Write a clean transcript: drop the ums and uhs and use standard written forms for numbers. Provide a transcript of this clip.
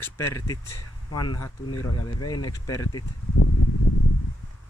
Expertit, vanhat Uniroyalin Rain Expertit.